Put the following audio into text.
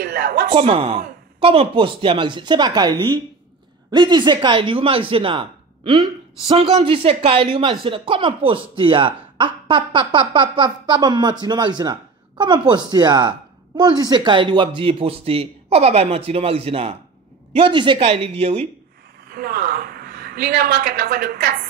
La. Wap Kòman? Kòman poste a Marisena? Se pa kay li? Li di se kay li wi Marisena. Hum? Sankan di se kay li wi Marisena. Kòman poste a? Ah, pa ban m manti non Marisena. Kòman poste a? Bon l di se kay li wap di e poste. Wap pa bay manti non Marisena. Yo di se kay li li ye wi. Non. Li nan market la prè de.